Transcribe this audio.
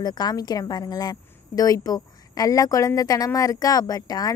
உங்களுக்கு காமிக்கிறேன் பாருங்களேன். இதோ இப்போது நல்லா குழந்தைத்தனமாக இருக்கா, பட் ஆனால்.